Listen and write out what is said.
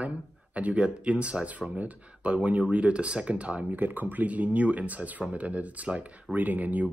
And you get insights from it, but when you read it the second time, you get completely new insights from it, and it's like reading a new